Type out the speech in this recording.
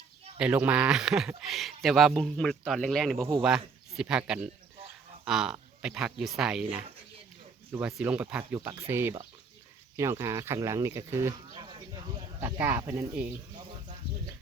ได้ลงมา แต่ว่ามื้อตอนแลงๆ นี่บ่ฮู้ว่าสิพากันไปพักอยู่ไสนะ หรือว่าสิลงไปพักอยู่ปากเซบ่ พี่น้องคะ ข้างหลังนี่ก็คือตะกร้าเพิ่นนั่นเอง